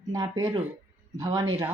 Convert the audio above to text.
నా పేరు భవానీరావు.